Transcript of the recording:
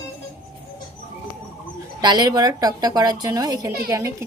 ডালের বড়ার টকটা করার জন্য এখান থেকে আমি